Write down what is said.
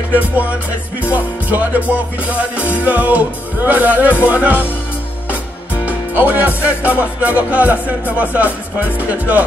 Them want test people, draw them want to draw the killer out. Brother, them wanna. I want to Saint Thomas, me I go call a Saint Thomas artist for the stage now.